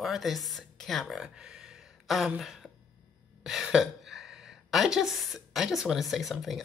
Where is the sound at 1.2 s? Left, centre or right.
Centre.